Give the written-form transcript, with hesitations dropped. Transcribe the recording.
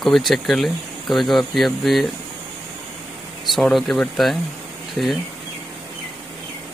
को भी चेक कर ले, कभी कभी PF भी शॉर्ट होके बैठता है, ठीक है।